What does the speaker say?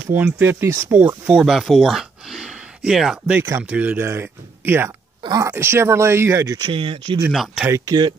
F-150 Sport 4x4. Yeah, they come through today. Yeah. Chevrolet, you had your chance. You did not take it.